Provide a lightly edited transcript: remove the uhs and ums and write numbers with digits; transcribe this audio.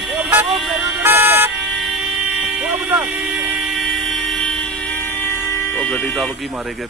اوہ گڈی دب گئی، مارے گئے۔